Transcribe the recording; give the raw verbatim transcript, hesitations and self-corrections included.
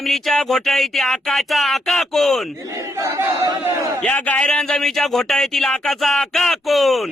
जमिनीच्या घोटाळ्यातील आकाचा आका कोण? या गायरान जमिनीच्या घोटाळ्यातील आकाचा आका कोण?